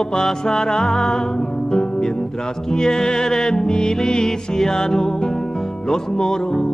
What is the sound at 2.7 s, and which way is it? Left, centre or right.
Music, centre.